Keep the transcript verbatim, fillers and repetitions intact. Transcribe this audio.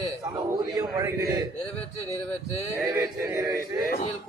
சம ஊதியம் வழங்கிடு. நிறைவேற்று, நிறைவேற்று. நிறைவேற்று, நிறைவேற்று. ஜிஎல்.